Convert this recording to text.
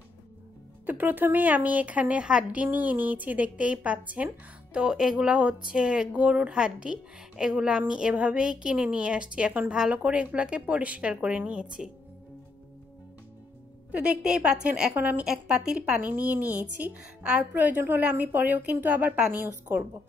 তো প্রথমেই আমি এখানে হাড্ডি নিয়ে নিয়েছি, দেখতেই পাচ্ছেন। তো এগুলা হচ্ছে গরুর হাড্ডি, এগুলো আমি এভাবেই কিনে নিয়ে আসছি। এখন ভালো করে এগুলাকে পরিষ্কার করে নিয়েছি। তো দেখতেই পাচ্ছেন এখন আমি এক পাতিল পানি নিয়ে নিয়েছি, আর প্রয়োজন হলে আমি পরেও কিন্তু আবার পানি ইউজ করব।